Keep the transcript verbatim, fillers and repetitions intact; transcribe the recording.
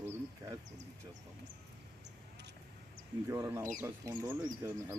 Thousand cash పంపించేస్తాము. ఇంకెవరైనా అవకాశం ఉండేవాళ్ళు ఇంకేదైనా హెల్ప్.